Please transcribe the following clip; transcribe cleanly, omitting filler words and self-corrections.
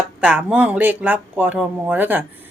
ตามองเลขลับกทมแล้วค่ะ